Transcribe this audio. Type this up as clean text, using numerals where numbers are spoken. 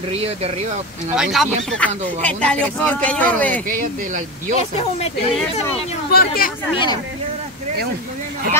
Río de arriba en algún tiempo cuando bajó una creciente, pero de aquellas de las diosas. Este es un meteorito, niño. Porque, miren.